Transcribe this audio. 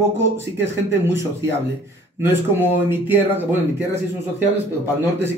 Poco sí que es gente muy sociable. No es como en mi tierra, que bueno, en mi tierra sí son sociables, pero para el norte sí.